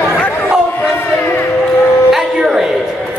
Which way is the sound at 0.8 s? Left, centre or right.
Left.